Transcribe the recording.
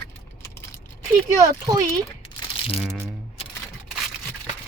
피규어 toy.